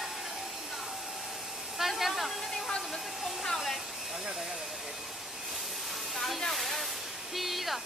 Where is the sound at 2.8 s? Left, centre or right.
Centre.